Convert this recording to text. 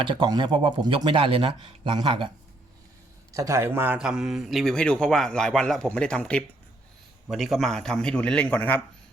จากกล่องเนี่ยเพราะว่าผมยกไม่ได้เลยนะ หลังหักอะ่ะ ถ้าถ่ายออกมาทำรีวิวให้ดูเพราะว่าหลายวันแล้วผมไม่ได้ทำคลิป วันนี้ก็มาทำให้ดูเล่นๆก่อนนะครับ